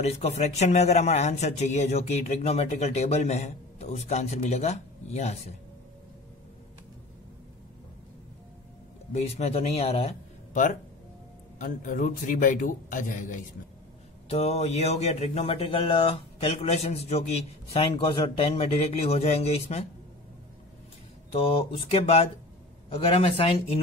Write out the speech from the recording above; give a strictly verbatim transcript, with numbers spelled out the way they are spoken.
और इसको फ्रैक्शन में अगर हमारा आंसर चाहिए जो कि ट्रिग्नोमेट्रिकल टेबल में है तो उसका आंसर मिलेगा यहाँ से। भाई इसमें तो नहीं आ रहा है पर root three by two आ जाएगा इसमें। तो ये हो गया ट्रिग्नोमेट्रिकल कैलकुलेशंस जो कि साइन कॉस और टेन में डायरेक्टली हो जाएंगे इसमें। तो उसके बाद अगर हमें साइन।